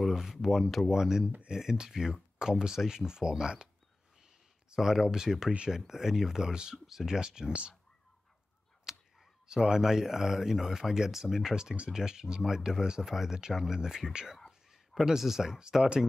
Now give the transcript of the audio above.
Of one-to-one interview conversation format. So I'd obviously appreciate any of those suggestions. So I may, if I get some interesting suggestions, might diversify the channel in the future. But as I say, starting